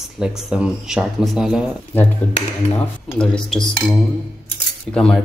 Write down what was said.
Like some chaat masala, that would be enough. But it's too small. Cucumber.